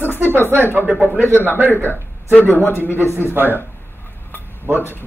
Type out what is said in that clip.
60% of the population in America say they want immediate ceasefire. But